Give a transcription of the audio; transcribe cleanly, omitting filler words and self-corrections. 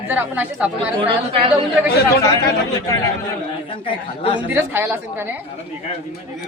जर आपण असे साप मारत राहिलो तर उंदीर कसे ते उंदीरच खायला असेल त्याने.